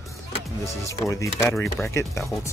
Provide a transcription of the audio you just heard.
And this is for the battery bracket that holds